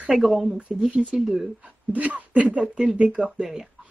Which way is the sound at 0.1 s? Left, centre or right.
Centre.